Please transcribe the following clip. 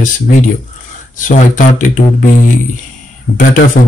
Video. So I thought it would be better for